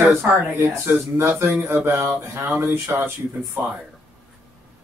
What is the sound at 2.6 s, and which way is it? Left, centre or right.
Speech, right.